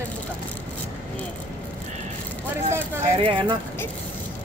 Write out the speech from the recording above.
Buka. Nih. What is that? Airnya enak.